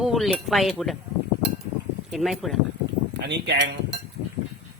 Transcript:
เหล็กไฟพุ่นอะ เห็นไหมพุ่นอะ อันนี้แกง